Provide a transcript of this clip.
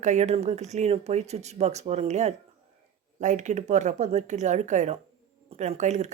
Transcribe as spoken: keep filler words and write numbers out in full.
கையோட நமக்கு க்ளீன் போய் சுவிட்ச் பாக்ஸ் போகிறோங்க இல்லையா, லைட் கீட்டு போடுறப்போ அது மாதிரி அழுக்காயிடும் நம்ம கையில் இருக்கிற.